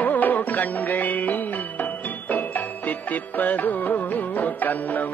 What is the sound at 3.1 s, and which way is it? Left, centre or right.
Music, left.